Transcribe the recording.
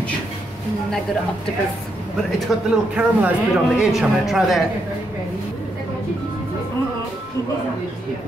I got an octopus. But it's got the little caramelized bit on the edge. I'm going to try that.